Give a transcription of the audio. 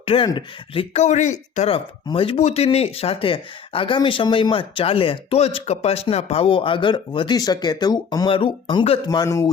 Trend recovery તરફ મજબૂતીની સાથે આગામી સમયમાં ચાલે તો જ કપાસના ભાવો આગળ વધી શકે તેવું અમારું અંગત માનવું.